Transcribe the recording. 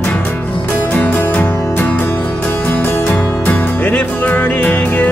And if learning